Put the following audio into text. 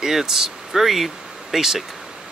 It's very basic.